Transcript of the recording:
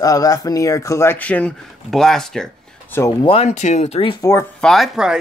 Lafreniere Collection Blaster. So 1, 2, 3, 4, 5 prizes.